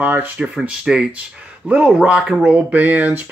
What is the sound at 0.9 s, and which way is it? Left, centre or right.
Speech, centre.